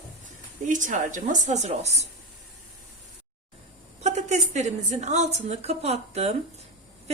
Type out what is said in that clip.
Ve iç harcımız hazır olsun. Patateslerimizin altını kapattım.